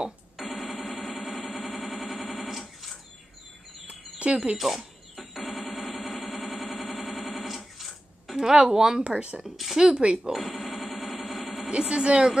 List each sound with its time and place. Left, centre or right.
0.4 s music: centre
3.8 s a sound: right
4.6 s music: centre
7.4 s a sound: centre
8.6 s speech: centre
9.0 s speech: right
9.4 s speech: centre
9.9 s a woman's voice: right
10.6 s a sound: centre
11.7 s a woman's voice: right